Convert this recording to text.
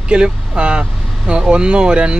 ഒരിക്കലും ഒന്നോ രണ്ടോ.